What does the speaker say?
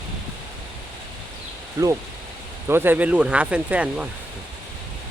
ลูก สงสัยเป็นรูดหาแฟนๆ ว่า